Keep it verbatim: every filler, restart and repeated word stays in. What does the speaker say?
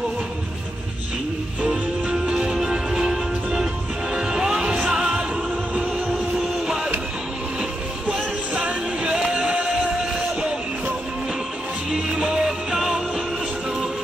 心头。黄沙路万里，关山月隆隆，寂寞高手。